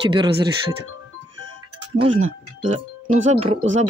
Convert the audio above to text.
Тебе разрешит. Можно? Ну, забрось.